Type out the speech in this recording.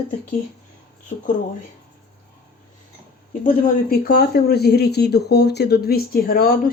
Такі цукрові. І будемо випікати в розігрітій духовці до 200 градусів.